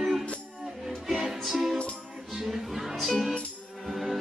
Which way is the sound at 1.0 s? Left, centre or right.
Centre.